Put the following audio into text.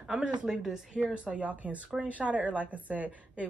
I'm gonna just leave this here so y'all can screenshot it, or like I said, it